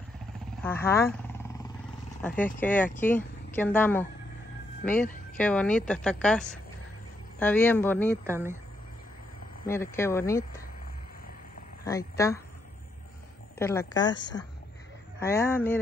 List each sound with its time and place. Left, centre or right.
0.6 s a woman's voice: centre
8.3 s speech: centre
9.7 s speech: centre
11.8 s speech: centre
13.6 s speech: centre
15.1 s speech: centre